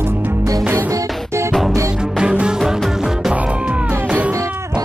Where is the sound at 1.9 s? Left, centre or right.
Centre.